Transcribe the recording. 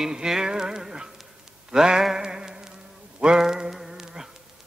Here, there were.